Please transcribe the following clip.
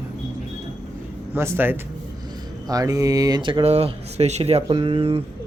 मस्त आहेत. आणि यांच्याकडं स्पेशली आपण.